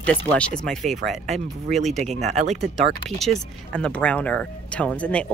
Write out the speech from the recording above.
This blush is my favorite. I'm really digging that. I like the dark peaches and the browner tones, and they